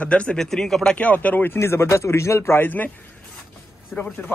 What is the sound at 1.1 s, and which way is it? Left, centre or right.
Speech, left.